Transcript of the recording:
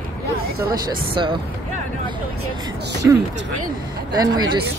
Delicious. So then we just